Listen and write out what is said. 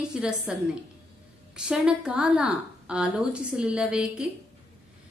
ಶಿರಸ್ಸನ್ನೇ ಕ್ಷಣಕಾಲ ಆಲೋಚಿಸಲಿಲ್ಲವೇಕೆ?